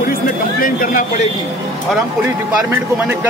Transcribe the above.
Police में complain करना पड़ेगी। और हम पुलिस डिपार्टमेंट को मैंने कल।